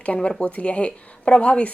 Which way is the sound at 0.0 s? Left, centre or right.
Left.